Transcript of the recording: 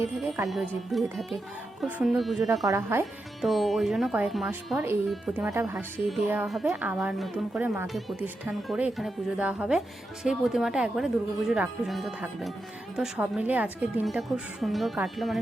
থাকে, কালীরও জিভ বেরিয়ে থাকে। খুব সুন্দর পুজোটা করা হয়। তো ওই জন্য কয়েক মাস পর এই প্রতিমাটা ভাসিয়ে দেওয়া হবে, আবার নতুন করে মাকে প্রতিষ্ঠান করে এখানে পুজো দেওয়া হবে। সেই প্রতিমাটা একবারে দুর্গাপুজোর আগ পর্যন্ত থাকবে। তো সব মিলিয়ে আজকের দিনটা খুব সুন্দর কাটলো, মানে।